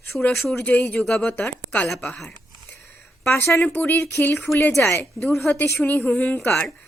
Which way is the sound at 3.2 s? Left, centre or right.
Left.